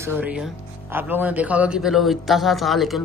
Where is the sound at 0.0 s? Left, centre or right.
Centre.